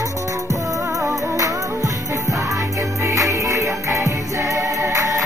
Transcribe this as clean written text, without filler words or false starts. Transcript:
If I could be your angel.